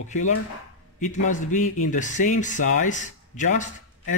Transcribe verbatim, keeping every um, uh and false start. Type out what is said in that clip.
It must be in the same size just